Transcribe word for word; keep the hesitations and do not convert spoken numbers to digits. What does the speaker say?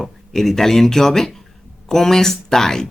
এর ইতালিয়ান কি হবে? Come stai.